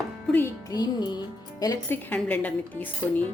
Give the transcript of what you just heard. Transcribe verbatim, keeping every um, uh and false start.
ఇప్పుడు ఈ క్రీమ్ని ఎలక్ట్రిక్ హ్యాండ్ బ్లెండర్ని తీసుకొని.